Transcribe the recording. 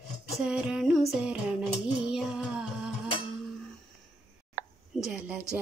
శరణు శరణయ్యా. జలజ.